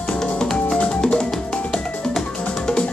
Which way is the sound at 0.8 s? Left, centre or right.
Centre.